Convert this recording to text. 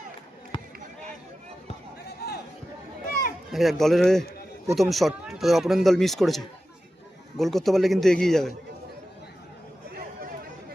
দেখা যাক, দলের হয়ে প্রথম শট, তাদের অপোনেন্ট দল মিস করেছে, গোল করতে পারলে কিন্তু এগিয়ে যাবে।